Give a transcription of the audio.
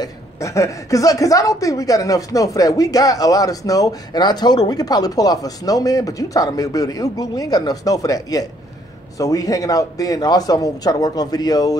Cause I don't think we got enough snow for that. We got a lot of snow, and I told her we could probably pull off a snowman, but you trying to build an igloo, we ain't got enough snow for that yet. So we hanging out then. Also, I'm gonna try to work on videos.